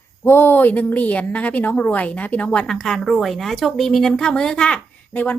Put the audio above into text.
โว้ย1 เหรียญนะคะ พี่น้องรวยนะ พี่น้องวันอังคารรวยนะ โชคดีมีเงินเข้ามือค่ะ ในวัน